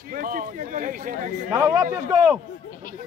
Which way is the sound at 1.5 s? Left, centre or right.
Centre.